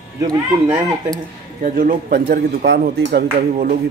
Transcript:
जो बिल्कुल नए होते हैं या जो लोग पंचर की दुकान होती है कभी कभी वो लोग भी।